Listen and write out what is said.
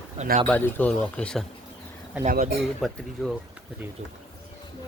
અને આ બાજુ જો લોકેશન અને આ બાજુ ભત્રીજો ભત્રીજો.